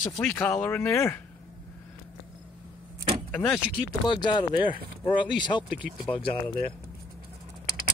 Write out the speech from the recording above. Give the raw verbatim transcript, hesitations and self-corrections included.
A flea collar in there, and that should keep the bugs out of there, or at least help to keep the bugs out of there.